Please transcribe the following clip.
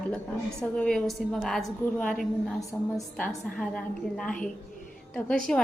आपलं काम सगळं व्यवस्थित. बघा, आज गुरुवारी म्हणून असं मस्त असा हार आणलेला आहे. तर कशी.